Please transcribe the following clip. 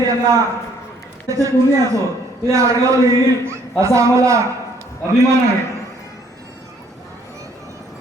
यांना कोणी असो, ते आडगावला येईल असा आम्हाला अभिमान आहे.